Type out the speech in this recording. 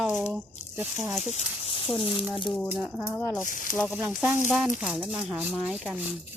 เราจะพาทุกคนมาดูนะคะว่าเรากำลังสร้างบ้านค่ะและมาหาไม้กัน